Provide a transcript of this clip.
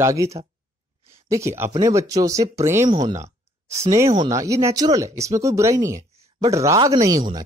रागी था। देखिए, अपने बच्चों से प्रेम होना, स्नेह होना, ये नेचुरल है, इसमें कोई बुराई नहीं है, बट राग नहीं होना।